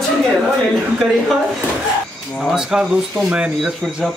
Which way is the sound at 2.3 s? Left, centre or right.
Centre.